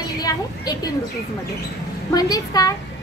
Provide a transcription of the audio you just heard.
आलेली आहे 18 रुपीजमध्ये. म्हणजेच काय?